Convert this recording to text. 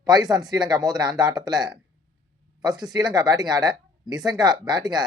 பாகிஸ்தான் ஸ்ரீலங்கா மோதின அந்த ஆட்டத்தில் ஃபர்ஸ்ட் ஸ்ரீலங்கா பேட்டிங் ஆட நிசங்கா பேட்டிங்கை